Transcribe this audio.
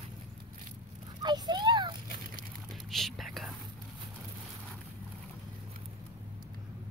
I see him. Shh, back up.